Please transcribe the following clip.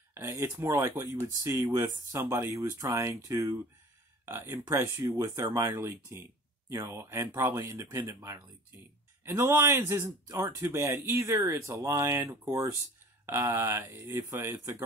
It's more like what you would see with somebody who was trying to impress you with their minor league team, and probably independent minor league team. And the Lions aren't too bad either. It's a lion, of course. If the